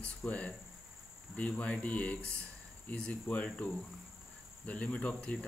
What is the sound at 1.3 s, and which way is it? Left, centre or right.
Speech, left.